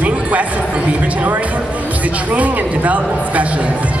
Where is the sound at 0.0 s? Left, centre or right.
Right.